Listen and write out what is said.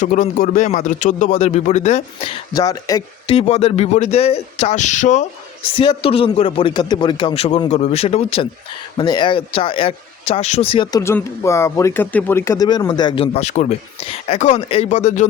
অংশগ্রহণ করবে মাত্র 14 পদের বিপরীতে, যার একটি পদের বিপরীতে 476 জন করে পরীক্ষার্থী পরীক্ষা অংশগ্রহণ করবে। বিষয়টা বুঝছেন? মানে 476 জন পরীক্ষার্থী পরীক্ষা দেবে, এর মধ্যে একজন পাশ করবে। এখন এই পদের জন্য।